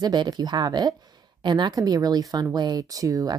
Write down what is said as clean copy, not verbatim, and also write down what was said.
If you have it. And that can be a really fun way to